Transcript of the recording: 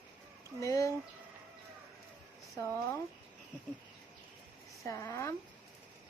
หนึ่ง สอง สาม